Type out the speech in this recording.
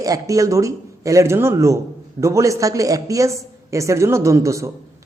একটি এল ধরি, এল এর জন্য লো, ডবল এস থাকলে একটি এস, এস এর জন্য দন্তস।